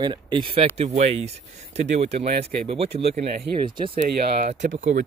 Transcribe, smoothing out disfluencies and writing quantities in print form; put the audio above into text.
And effective ways to deal with the landscape. But what you're looking at here is just a typical.